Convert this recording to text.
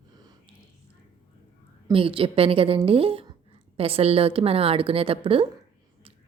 మీకు చెప్పాను కదండి, పెసల్లోకి మనం ఆడుకునేటప్పుడు.